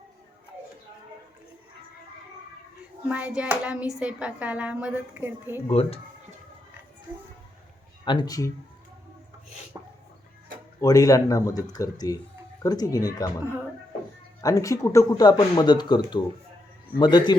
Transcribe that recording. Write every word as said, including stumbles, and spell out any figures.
माझ्या आईला मी स्वयंपाकाला मदत करते. गुड. आणखी वडिलांना मदत करते, करते की नाही कामात? हो. आणखी कुठं कुठं आपण मदत करतो? मदती.